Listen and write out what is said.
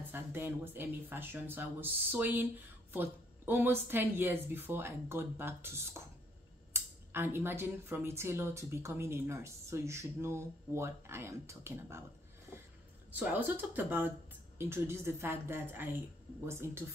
That then was MA Fashion. So I was sewing for almost 10 years before I got back to school. And imagine from a tailor to becoming a nurse. So you should know what I am talking about. So I also talked about, introduced the fact that I was into